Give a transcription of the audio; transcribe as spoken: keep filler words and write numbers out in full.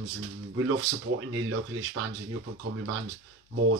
And we love supporting the localish bands and the up and coming bands more.